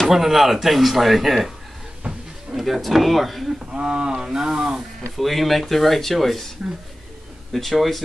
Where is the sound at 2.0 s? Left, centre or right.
Right.